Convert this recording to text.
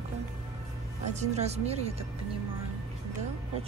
Один размер, я так понимаю, да?